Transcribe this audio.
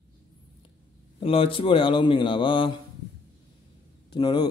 ဟယ်လို ချစ်ဖို့တွေအားလုံး မင်္ဂလာပါ။ ကျွန်တော်တို့